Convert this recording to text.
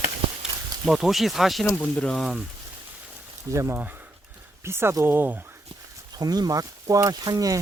뭐 도시 사시는 분들은 이제 뭐 비싸도 송이 맛과 향에.